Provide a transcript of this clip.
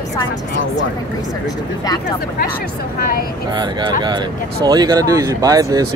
Scientific research to be backed up Because the with pressure's so high. Got it, got it, got it. So all you got to do is you buy this,